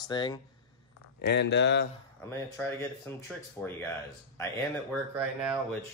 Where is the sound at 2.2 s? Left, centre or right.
Centre.